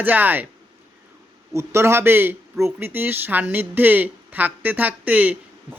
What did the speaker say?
যায়? উত্তর হবে প্রকৃতির সান্নিধ্যে থাকতে থাকতে।